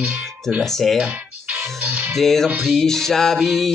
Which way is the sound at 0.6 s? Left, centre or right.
Centre.